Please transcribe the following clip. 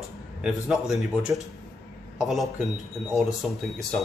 And if it's not within your budget, have a look and order something yourself.